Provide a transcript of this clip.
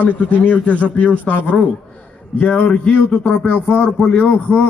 Του Τιμίου και Ζωοποιού Σταυρού, Γεωργίου του Τροπαιοφόρου Πολιούχου.